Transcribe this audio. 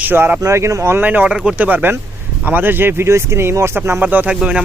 আর আপনারা কিন্তু অনলাইনে অর্ডার করতে পারবেন। আমাদের যে ভিডিও স্ক্রিনে imo WhatsApp number দেওয়া থাকবে, ওই।